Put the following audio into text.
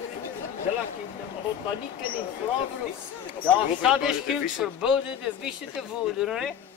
Gelijk in de botanieken in Vlaanderen. Daar staat is schild verboden de vissen te voederen, hè.